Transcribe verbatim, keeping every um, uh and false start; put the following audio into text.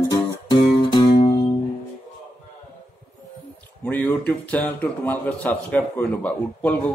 মোৰ ইউটিউব চেনেলটো তোমালোকে ছাবস্ক্ৰাইব কৰি ল'বা, উৎপল গগৈ।